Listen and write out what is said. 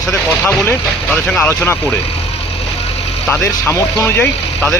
সাথে কথা বলে, তাদের সঙ্গে আলোচনা করে তাদের সামর্থ্য অনুযায়ী তাদের।